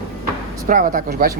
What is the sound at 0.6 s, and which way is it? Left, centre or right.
Speech, right.